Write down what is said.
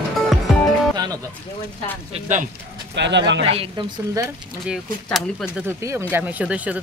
छान होतं. जेवण छान, एकदम ताजा बांगडा. फ्राय एकदम सुंदर, म्हणजे खूप चांगली पद्धत होती. म्हणजे आम्ही शोधत शोधत.